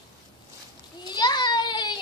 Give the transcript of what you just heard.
Yay!